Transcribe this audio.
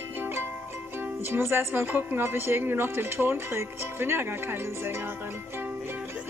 Ich muss erst mal gucken, ob ich irgendwie noch den Ton kriege. Ich bin ja gar keine Sängerin.